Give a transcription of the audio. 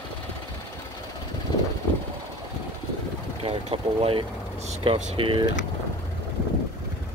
Got a couple light scuffs here.